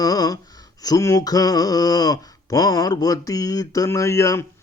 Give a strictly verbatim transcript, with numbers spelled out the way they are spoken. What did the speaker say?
Sumukha పార్వతీతనయ.